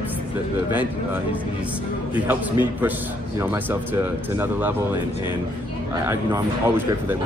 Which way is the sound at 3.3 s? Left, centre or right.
Centre.